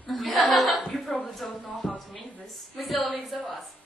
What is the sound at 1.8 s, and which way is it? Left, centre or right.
Speech, left.